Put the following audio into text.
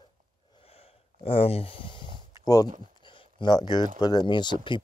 Well, not good, but that means that people